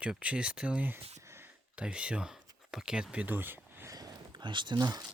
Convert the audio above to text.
Обчистили. Та й все, в пакет підуть. Бачите, ну.